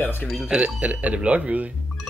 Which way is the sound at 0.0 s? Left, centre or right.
Left.